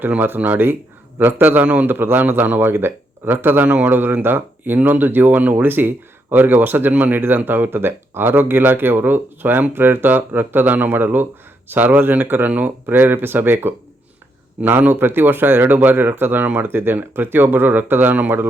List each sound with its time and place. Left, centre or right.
0.0 s speech: centre